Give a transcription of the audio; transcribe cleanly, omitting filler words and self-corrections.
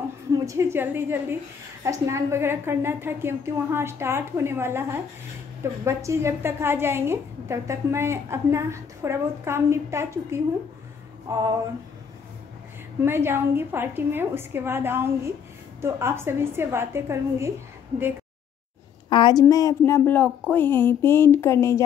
मुझे जल्दी जल्दी स्नान वगैरह करना था क्योंकि वहाँ स्टार्ट होने वाला है। तो बच्चे जब तक आ जाएंगे तब तक मैं अपना थोड़ा बहुत काम निपटा चुकी हूँ और मैं जाऊँगी पार्टी में, उसके बाद आऊँगी तो आप सभी से बातें करूँगी। देख आज मैं अपना ब्लॉग को यहीं पे एंड करने जा।